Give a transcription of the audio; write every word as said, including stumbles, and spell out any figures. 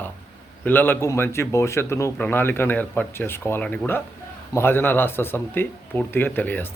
పిల్లలకు మంచి భవిష్యత్తును, ప్రణాళికను ఏర్పాటు చేసుకోవాలని కూడా మహాజన రాష్ట్ర సమితి పూర్తిగా తెలియజేస్తుంది.